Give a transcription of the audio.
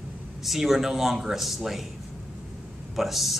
See, you are no longer a slave, but a son.